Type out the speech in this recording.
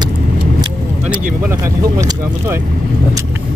อันนี้กินมันราคาที่ห้องมันสิครับมาช่วย